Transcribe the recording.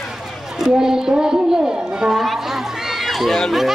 เชียร์ลีดเดอร์ที่หนึ่งนะคะ เชียร์